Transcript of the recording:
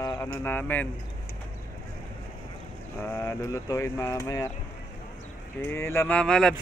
Ano namin. Lulutuin mamaya. Kila Mama Labs.